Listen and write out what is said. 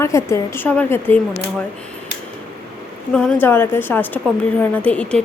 আমার ক্ষেত্রে এটা সবার ক্ষেত্রেই মনে হয়। কোনোখানে যাওয়ার আগে সাজটা কমপ্লিট হয় না, তো এটা।